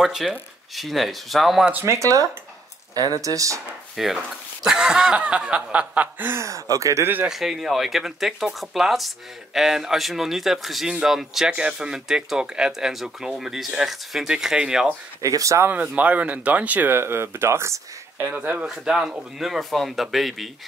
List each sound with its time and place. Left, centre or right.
0.0 s speech: centre
1.9 s speech: right
3.9 s speech: centre
4.6 s chuckle: centre; by 6.4 s right
6.4 s speech: right
7.2 s speech: centre
15.2 s speech: right
15.7 s speech: centre; by 17.7 s right
18.2 s speech: centre
18.7 s speech: centre